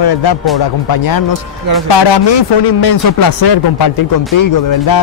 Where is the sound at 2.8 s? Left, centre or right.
Left.